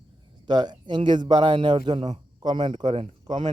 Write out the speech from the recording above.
তা এঙ্গেজ বাড়ায় নেওয়ার জন্য কমেন্ট করেন, কমেন্ট।